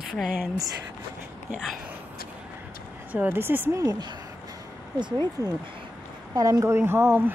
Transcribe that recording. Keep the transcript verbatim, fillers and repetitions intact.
Friends. Yeah. So this is me. Just waiting. And I'm going home.